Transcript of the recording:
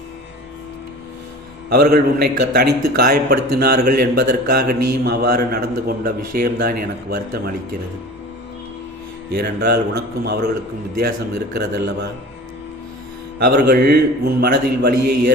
அவர்கள் உன்னை தனித்து காயப்படுத்தினார்கள் என்பதற்காக நீயும் அவ்வாறு நடந்து கொண்ட விஷயம்தான் எனக்கு வருத்தம் அளிக்கிறது. ஏனென்றால் உனக்கும் அவர்களுக்கும் வித்தியாசம் இருக்கிறதல்லவா? அவர்கள் உன் மனதில் வலியை